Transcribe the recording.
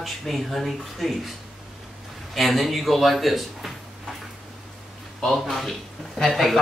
Touch me, honey, please. And then you go like this. Okay.